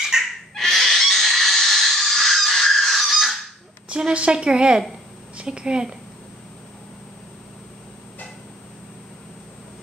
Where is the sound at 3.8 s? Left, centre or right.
Centre.